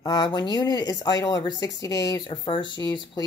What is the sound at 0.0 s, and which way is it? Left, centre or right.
Speech, centre.